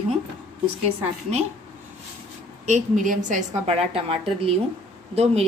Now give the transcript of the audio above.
हूँ। उसके साथ में एक मीडियम साइज़ का बड़ा टमाटर ली हूँ, दो मीडियम।